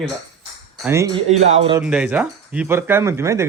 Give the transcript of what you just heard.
हिला आणि हिला आवरून द्यायचा. ही परत काय म्हणते माहिती?